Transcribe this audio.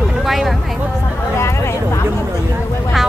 Quay bản này. Ra cái này. Không.